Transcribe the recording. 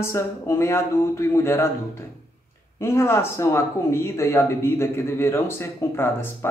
Homem adulto e mulher adulta. Em relação à comida e à bebida que deverão ser compradas para